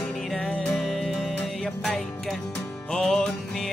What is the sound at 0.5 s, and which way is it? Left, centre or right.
Music, centre.